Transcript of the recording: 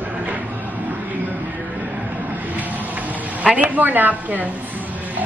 I need more napkins.